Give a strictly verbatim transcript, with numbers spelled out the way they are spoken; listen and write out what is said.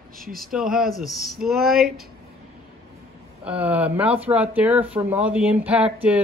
She still has a slight uh, mouth rot there from all the impacted.